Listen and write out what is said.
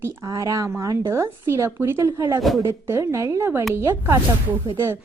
ஆறாம் ஆண்டு சில புரிதல்களை கொடுத்து நல்ல வழியை காட்டப்போகுது.